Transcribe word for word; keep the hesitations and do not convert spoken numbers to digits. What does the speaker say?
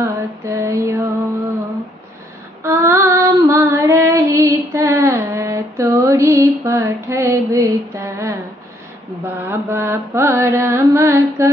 यो। आमा रहितै तोरी पठबितै बाबा परम।